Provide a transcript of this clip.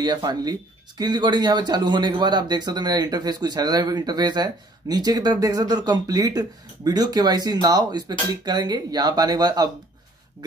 Finally screen recording यहाँ पे चालू होने के बाद आप देख सकते हो मेरा इंटरफेस कुछ ऐसा इंटरफेस है। नीचे की तरफ देख सकते हो complete video KYC now, इस पे क्लिक करेंगे। यहाँ पर आने के बाद अब।